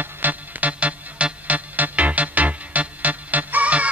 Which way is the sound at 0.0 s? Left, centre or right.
Right.